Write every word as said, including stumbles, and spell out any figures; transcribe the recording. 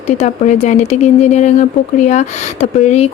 তারপরে জেনেটিক ইঞ্জিনিয়ারিংয়ের প্রক্রিয়া, তারপরে।